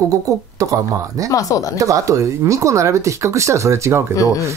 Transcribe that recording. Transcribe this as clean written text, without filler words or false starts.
個5個とかまあね。まあそうだね。だからあと2個並べて比較したらそれは違うけど、